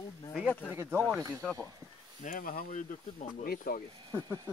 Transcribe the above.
Vet du vilket dagis det inspelat på? Nej, men han var ju duktigt mongo. Mitt dagis.